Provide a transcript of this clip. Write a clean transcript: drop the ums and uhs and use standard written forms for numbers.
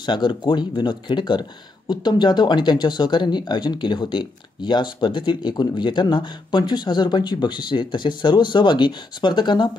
सागर कोळी, विनोद खेडकर, उत्तम जाधव आणि त्यांच्या सहकाऱ्यांनी आयोजन केले होते. या स्पर्धेतील एकूण विजेत्यांना 25,000 रुपयांची बक्षिसे तसेच सर्व सहभागी स्पर्धकांना.